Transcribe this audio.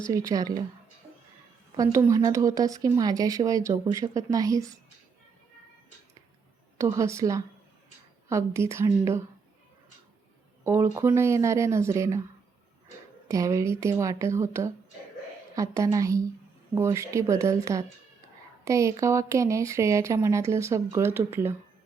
विचारलं, "पण तू म्हणत होतास की माझ्याशिवाय जगू शकत नाहीस." तो हसला. अगदी थंड, ओळखू न येणाऱ्या नजरेनं. त्यावेळी ते वाटत होतं. आता नाही. गोष्टी बदलतात. त्या एका वाक्याने श्रेयाच्या मनातलं सगळं तुटलं.